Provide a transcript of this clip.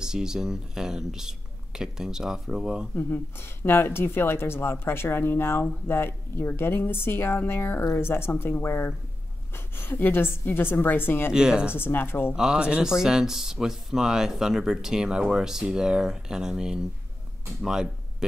Season and just kick things off real well. Mm-hmm. Now, do you feel like there's a lot of pressure on you now that you're getting the C on there, or is that something where you're just embracing it because it's just a natural position In a for you? sense, with my Thunderbird team, I wore a C there, and I mean, my